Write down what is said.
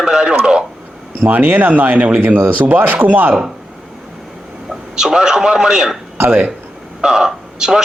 കാര്യമുണ്ടോ? മണിയൻ എന്നാ എന്നെ വിളിക്കുന്നത്. സുഭാഷ് കുമാർ. സുഭാഷ് കുമാർ മണിയൻ. അതെ. ആ, സുഭാഷ്.